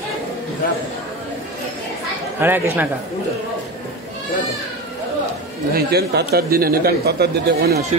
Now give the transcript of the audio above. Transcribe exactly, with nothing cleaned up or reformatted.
हरे कृष्णका। नहीं के तत दिने नेपाल तत दिने।